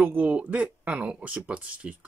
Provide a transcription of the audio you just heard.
05で、出発していく。